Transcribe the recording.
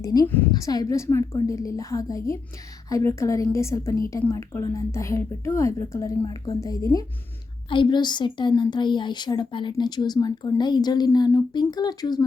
ಇದ್ದೀನಿ. So eyebrows ಮಾಡ್ಕೊಂಡಿರಲಿಲ್ಲ, ಹಾಗಾಗಿ eyebrow ಕಲರಿಂಗ್ಗೆ ಸ್ವಲ್ಪ ನೀಟಾಗಿ ಮಾಡ್ಕೊಳ್ಳೋಣ ಅಂತ ಹೇಳಿಬಿಟ್ಟು ಐಬ್ರೋ ಕಲರಿಂಗ್ ಮಾಡ್ಕೊತಾ ಇದ್ದೀನಿ. ಐಬ್ರೋಸ್ ಸೆಟ್ ಆದ ನಂತರ ಈ I shadow ಪ್ಯಾಲೆಟ್ನ choose ಮಾಡಿಕೊಂಡೆ. ಇದರಲ್ಲಿ ನಾನು pink colour choose.